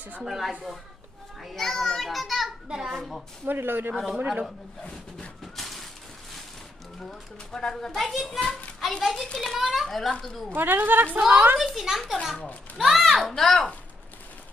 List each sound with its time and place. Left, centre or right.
0.2 s a woman's voice: centre
2.9 s a woman's voice: centre
3.4 s speech: right
3.9 s a woman's voice: centre
5.5 s a sound: centre
7.0 s a woman's voice: centre
8.4 s a child's voice: left
8.8 s a woman's voice: centre
9.6 s a woman's voice: centre
10.1 s speech: centre
10.5 s a woman's voice: right
11.2 s a woman's voice: centre
11.5 s a woman's voice: centre
13.3 s speech: centre